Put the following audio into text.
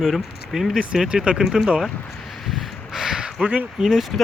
Benim bir de simetri takıntım da var. Bugün yine Üsküdar.